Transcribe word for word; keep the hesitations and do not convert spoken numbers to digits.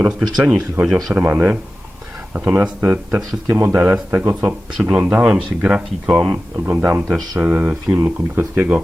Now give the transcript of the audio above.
Rozpieszczeni, jeśli chodzi o Shermany. Natomiast te wszystkie modele, z tego co przyglądałem się grafikom, oglądałem też film Kubikowskiego.